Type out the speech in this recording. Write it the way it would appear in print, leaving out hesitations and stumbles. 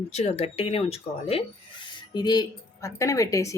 మంచిగా గట్టిగానే ఉంచుకోవాలి. ఇది పక్కన పెట్టేసి.